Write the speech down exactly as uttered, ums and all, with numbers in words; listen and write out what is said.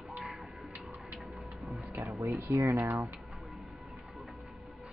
I just gotta wait here now.